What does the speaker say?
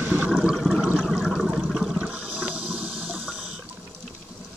(no speech)